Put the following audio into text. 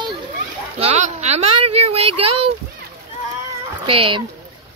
Well, I'm out of your way. Go, babe.